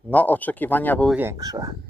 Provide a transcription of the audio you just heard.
No, oczekiwania były większe.